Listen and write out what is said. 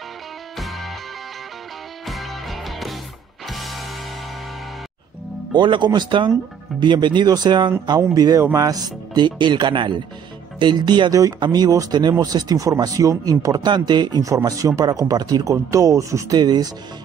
Hola, ¿cómo están? Bienvenidos sean a un video más de el canal. El día de hoy, amigos, tenemos esta información importante, información para compartir con todos ustedes.